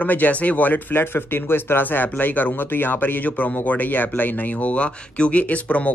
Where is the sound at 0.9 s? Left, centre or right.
Left.